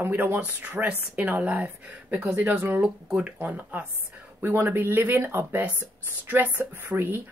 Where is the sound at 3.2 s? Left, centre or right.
Right.